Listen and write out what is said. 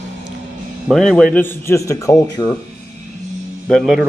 But anyway, this is just a culture that literally.